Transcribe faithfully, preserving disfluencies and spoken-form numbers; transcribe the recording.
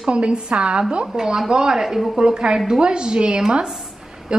Condensado. Bom, agora eu vou colocar duas gemas. Eu